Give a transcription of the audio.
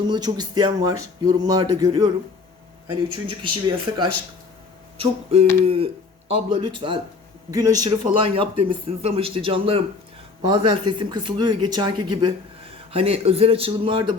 Çok isteyen var. Yorumlarda görüyorum. Hani üçüncü kişi ve yasak aşk. Çok abla lütfen gün aşırı falan yap demişsiniz ama işte canlarım bazen sesim kısılıyor ya geçenki gibi. Hani özel açılımlarda.